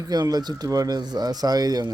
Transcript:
ഉള്ള ചുറ്റുപാട് സാഹചര്യം.